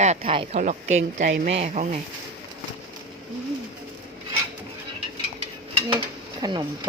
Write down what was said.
ล้าถ่ายเขาหรอกเกรงใจแม่เขาไง นี่ขนม